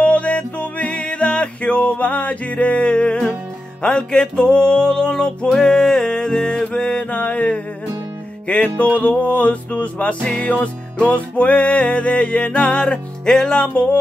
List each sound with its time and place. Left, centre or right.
0.0 s music: left